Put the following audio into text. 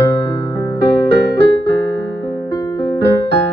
(no speech)